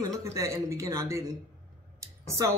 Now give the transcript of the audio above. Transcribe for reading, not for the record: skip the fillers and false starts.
Look at that in the beginning, I didn't. So